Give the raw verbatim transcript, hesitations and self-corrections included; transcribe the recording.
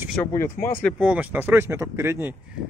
Все будет в масле полностью. Настройте мне только передний.